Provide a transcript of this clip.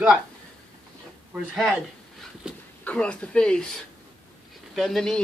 Gut or his head, across the face, bend the knee.